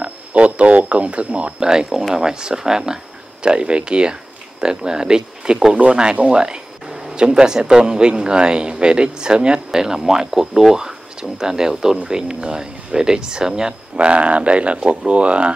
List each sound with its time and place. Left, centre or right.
0.0 s speech: right
1.6 s speech: right
3.4 s speech: right
9.7 s speech: centre
13.9 s speech: right